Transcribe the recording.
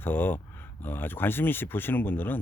아주 관심 있이 보시는 분들은.